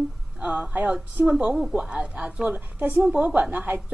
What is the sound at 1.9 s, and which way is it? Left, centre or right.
A woman's voice, centre.